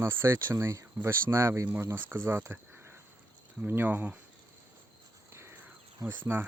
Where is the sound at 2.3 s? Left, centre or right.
Right.